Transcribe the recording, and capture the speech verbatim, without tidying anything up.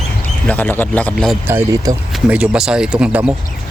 Lakad-lakad, lakad-lakad tayo dito. Medyo basa itong damo.